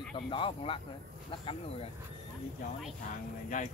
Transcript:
Tầm đó con lắc thôi, lắc cánh luôn rồi. Đi cho nó thằng này dây.